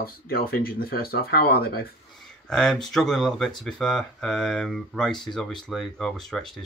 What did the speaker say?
Go off injured in the first half. How are they both? Struggling a little bit, to be fair. Rice is obviously overstretched his